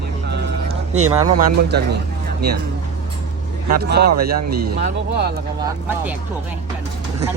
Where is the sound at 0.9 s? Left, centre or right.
Right.